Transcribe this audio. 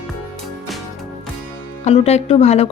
আলুটা একটু ভালো।